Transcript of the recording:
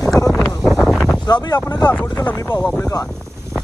کرو۔ شہزاد بھائی، اپنے گھر سٹ کے لمی پاؤ اپنے گھر۔